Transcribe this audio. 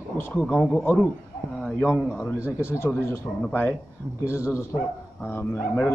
उसको गाउँको अरू यङहरूले चाहिँ केशरी चौधरी जस्तो हुन पाए, केशरी चौधरी जस्तो मेडल।